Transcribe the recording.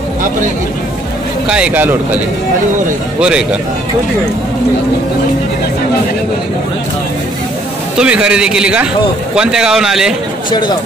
काय आहे का लोड खाली? वर आहे का? तुम्ही खरेदी केली का? हो. कोणत्या गावाहून आले? शेडगाव.